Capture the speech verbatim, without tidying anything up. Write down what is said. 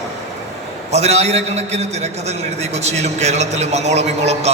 പതിനായിരക്കണക്കിന് തിരക്കഥകൾ എഴുതി കൊച്ചിയിലും കേരളത്തിലും അങ്ങോളം ഇങ്ങോളം.